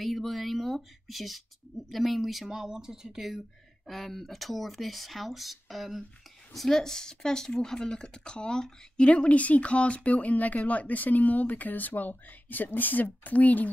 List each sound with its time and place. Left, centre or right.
0.0 s a sound: centre
1.0 s speech: centre
2.5 s speech: centre
3.8 s speech: centre
6.5 s speech: centre
9.0 s a woman's voice: left